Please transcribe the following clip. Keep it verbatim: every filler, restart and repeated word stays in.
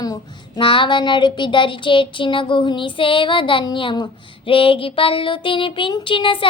నావ నడిపి దరి చేర్చిన గుహుని సేవ ధన్యము. రేగి పళ్ళు తినిపించిన.